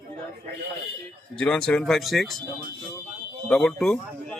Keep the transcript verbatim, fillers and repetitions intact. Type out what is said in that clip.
Zero one seven five six double two.